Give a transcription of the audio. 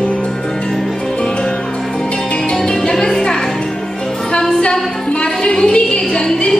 नमस्कार, हम सब मातृभूमि के जन्मदिन।